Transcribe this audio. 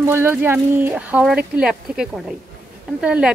বললো যে আমি হাওড়ার একটি ল্যাব থেকে করাই। আমি তাহলে।